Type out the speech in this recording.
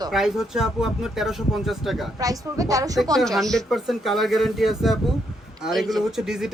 Price হচ্ছে আপু আপনার 1350 টাকা। প্রাইস পড়বে 1350। 100% কালার গ্যারান্টি আছে আপু। আর এগুলো হচ্ছে ডিজিটাল।